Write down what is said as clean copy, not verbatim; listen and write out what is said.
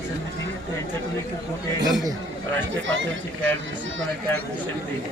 संधी दिली, तर यांच्यातूनही खूप मोठे राष्ट्रीय पातळीचे खेळाडू निश्चितपणे तयार होऊ शकते.